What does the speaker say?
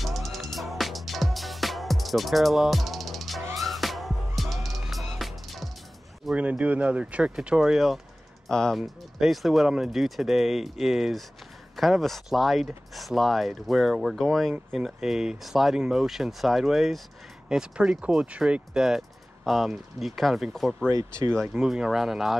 Go parallel. We're gonna do another trick tutorial. Basically what I'm gonna do today is kind of a slide slide where we're going in a sliding motion sideways. And it's a pretty cool trick that you kind of incorporate to like moving around an